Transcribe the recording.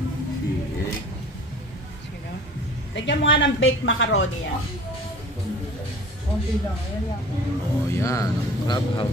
Sige. Sino? Lagyan mo nga ng baked macaroni yan. Konti lang. Ayan lang. Oh, yan. Ang clubhouse.